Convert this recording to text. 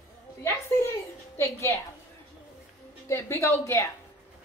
Do y'all see that gap? That big old gap.